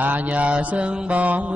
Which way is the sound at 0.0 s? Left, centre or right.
Right.